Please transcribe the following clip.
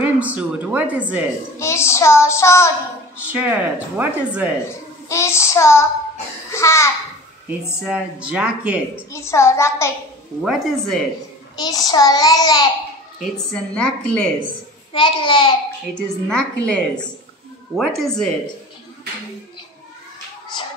Swimsuit. What is it? It's a shirt. Shirt. What is it? It's a hat. It's a jacket. It's a jacket. What is it? It's a red. It's a necklace. Red. It is necklace. What is it?